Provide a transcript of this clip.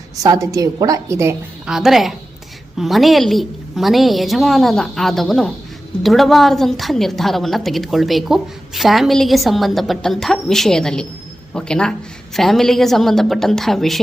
ಸಾಧ್ಯತೆಯು ಕೂಡ ಇದೆ. ಆದರೆ ಮನೆಯಲ್ಲಿ ಮನೆಯ ಯಜಮಾನನ ಆದವನು ದೃಢವಾದಂಥ ನಿರ್ಧಾರವನ್ನು ತೆಗೆದುಕೊಳ್ಬೇಕು ಫ್ಯಾಮಿಲಿಗೆ ಸಂಬಂಧಪಟ್ಟಂಥ ವಿಷಯದಲ್ಲಿ. ಓಕೆನಾ? ಫ್ಯಾಮಿಲಿಗೆ ಸಂಬಂಧಪಟ್ಟಂತಹ ವಿಷಯ.